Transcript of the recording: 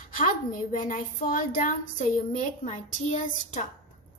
Hug me when I fall down so you make my tears stop.